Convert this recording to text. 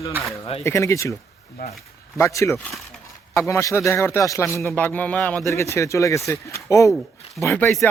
এখানে কি ছিল? বাঘ ছিল। বাঘমামার সাথে দেখা করতে আসলাম, কিন্তু বাঘমামা আমাদেরকে ছেড়ে চলে গেছে। ও ভয় পাইছে।